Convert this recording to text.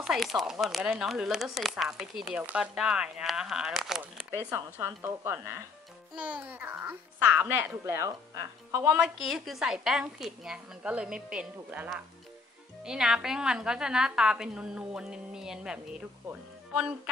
ใส่2ก่อนก็ได้เนาะหรือเราจะใส่3ไปทีเดียวก็ได้นะคะทุกคนไป2ช้อนโต๊ะก่อนนะ 1 2 3แหละถูกแล้วอ่ะเพราะว่าเมื่อกี้คือใส่แป้งผิดไงมันก็เลยไม่เป็นถูกแล้วล่ะ นี่นะแป้งมันก็จะหน้าตาเป็นนูนๆเนียนๆแบบนี้ทุกคนคน